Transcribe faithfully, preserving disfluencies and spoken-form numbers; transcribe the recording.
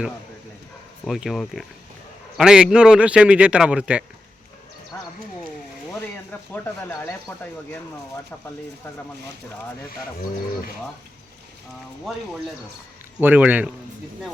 Blood line. Okay okay ಅಣ್ಣ, ಯಗ್ನೂರು ಅಂದರೆ same ಇದೇ ಥರ ಬರುತ್ತೆ? ಹಾಂ, ಅದು ಓರಿ ಅಂದರೆ ಫೋಟೋದಲ್ಲಿ ಹಳೆ ಫೋಟೋ ಇವಾಗ ಏನು ವಾಟ್ಸಪ್ಪಲ್ಲಿ, ಇನ್ಸ್ಟಾಗ್ರಾಮಲ್ಲಿ ನೋಡ್ತೀರಾ, ಅದೇ ಥರ ಫೋಟೋ ಇರೋದು. ಆ, ಓರಿ ಒಳ್ಳೇದು. ಓರಿ ಒಳ್ಳೆಯದು. ಬಿತ್ತನೆ.